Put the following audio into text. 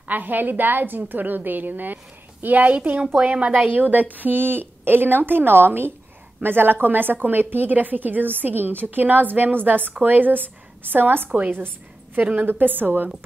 A realidade em torno dele, né? E aí tem um poema da Hilda que ele não tem nome, mas ela começa com uma epígrafe que diz o seguinte: o que nós vemos das coisas são as coisas. Fernando Pessoa.